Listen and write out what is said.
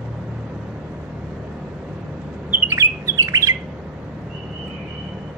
(no speech)